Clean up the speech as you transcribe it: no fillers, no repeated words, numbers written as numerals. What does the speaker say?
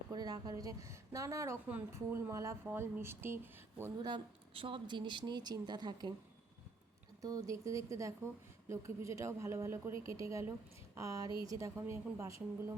করে রাখা রয়েছে, নানা রকম ফুল, মালা, ফল, মিষ্টি, বন্ধুরা সব জিনিস নিয়ে চিন্তা থাকে। তো দেখতে দেখতে দেখো লক্ষ্মী পুজোটাও ভালো ভালো করে কেটে গেল। আর এই যে দেখো আমি এখন বাসনগুলো।